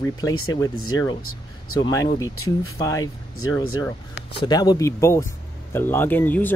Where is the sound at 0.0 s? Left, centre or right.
Centre.